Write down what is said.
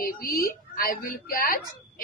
Baby, I will catch.